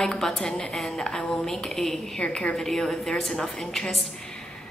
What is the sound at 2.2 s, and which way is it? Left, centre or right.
A woman's voice, left.